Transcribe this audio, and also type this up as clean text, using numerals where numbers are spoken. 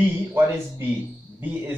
B, what is B? B is